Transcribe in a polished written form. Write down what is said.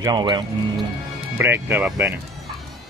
Diciamo che un break va bene.